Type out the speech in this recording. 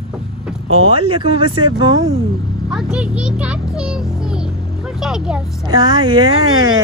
Olha como você é bom. Por que Ah, é?